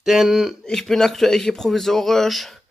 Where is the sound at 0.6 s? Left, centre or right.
Centre.